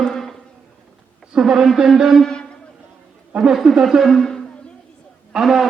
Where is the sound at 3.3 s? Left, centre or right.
Centre.